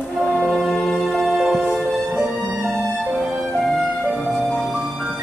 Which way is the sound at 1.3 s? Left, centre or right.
Centre.